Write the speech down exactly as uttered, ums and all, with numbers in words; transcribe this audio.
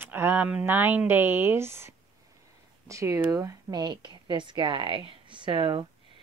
Um, nine days to make this guy. So.